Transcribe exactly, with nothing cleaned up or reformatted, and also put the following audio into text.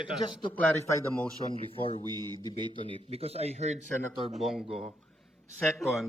Just to clarify the motion before we debate on it, because I heard Senator Bong Go second.